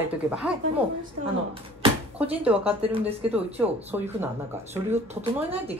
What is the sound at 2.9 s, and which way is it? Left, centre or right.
A woman's voice, centre.